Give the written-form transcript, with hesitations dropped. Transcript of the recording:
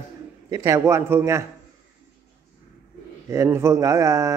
Tiếp theo của anh Phương nha. Thì anh Phương ở.